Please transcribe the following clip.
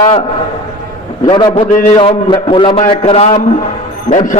জনপ্রতিনিধি, ওলামা একরাম, ব্যবসা।